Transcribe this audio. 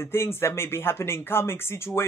The things that may be happening, karmic situations.